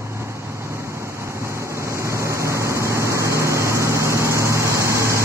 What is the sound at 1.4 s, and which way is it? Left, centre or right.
Vehicle, right.